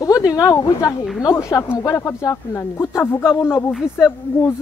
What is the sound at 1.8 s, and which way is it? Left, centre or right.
Speech, left.